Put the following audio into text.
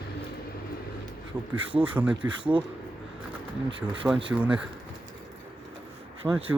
Що пішло, що не пішло. Нічого, шансів у них. Шансів.